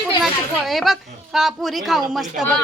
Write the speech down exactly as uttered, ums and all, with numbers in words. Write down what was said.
पुरणाची पोळी हे बघ, हा, पुरी खाऊ मस्त बघ.